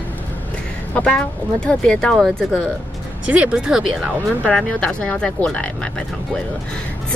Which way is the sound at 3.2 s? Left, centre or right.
Centre.